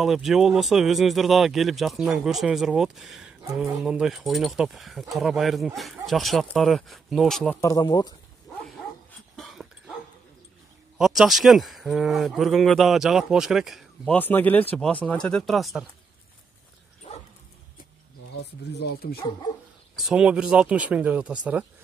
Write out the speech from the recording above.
Алып же болбосо өзүңүздөр дагы келип жакындан көрсөңүздөр болот. Мындай ойноктоп кара байырдын жакшы аттары мына ушул аттардан болот. Ат жакшы экен, көргөнгө дагы жагат болуш керек. Баасына келеличи, баасын канча деп турасыздар? Баасы 160 000. Сому 160 000 деп атасыздар, э?